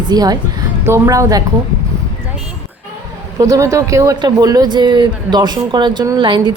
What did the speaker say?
Easy হয়। তোমরাও দেখো। প্রথমে তো কেউ একটা বললো যে দর্শন করার জন্য লাইন দিতে।